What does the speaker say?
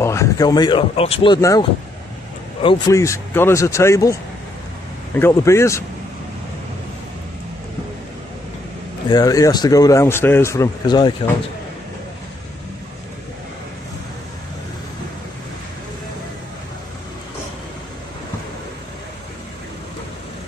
Oh, go meet Oxblood now. Hopefully he's got us a table and got the beers. Yeah, he has to go downstairs for him because I can't.